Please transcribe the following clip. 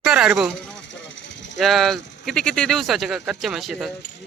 करा रे भाऊ, या किती किती दिवसाच्या कच्च्या म्हशी येतात?